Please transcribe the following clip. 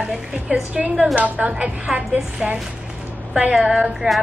It because during the lockdown, I've had this sent via Grab.